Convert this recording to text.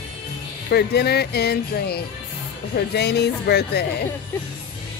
For dinner and drinks for Janie's birthday.